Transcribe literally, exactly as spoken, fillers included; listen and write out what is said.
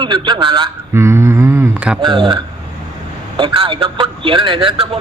อยู่จังหันละ อืมครับปู่ เออคล้ายๆกับคนเขียนเลยนะแต่บ่